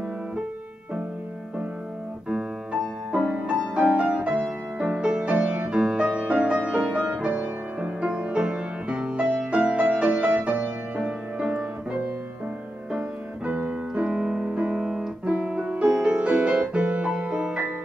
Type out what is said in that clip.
(no speech)